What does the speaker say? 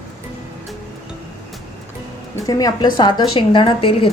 इथे मी आपलं साधं शेंगदाणा तेल घेतलं.